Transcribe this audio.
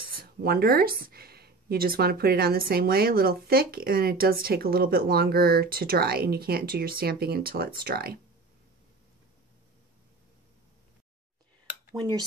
Wonders. You just want to put it on the same way, a little thick, and it does take a little bit longer to dry, and you can't do your stamping until it's dry. When you're